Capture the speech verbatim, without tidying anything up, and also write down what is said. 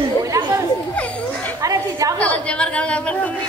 আরে তুই যাবো।